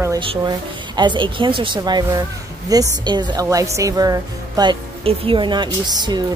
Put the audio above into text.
Really sure. As a cancer survivor, this is a lifesaver, but if you are not used to